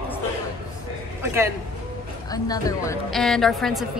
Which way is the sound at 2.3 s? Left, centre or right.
Centre.